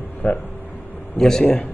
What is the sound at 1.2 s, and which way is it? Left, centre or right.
Speech, centre.